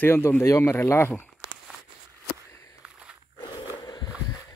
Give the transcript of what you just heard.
Donde yo me relajo.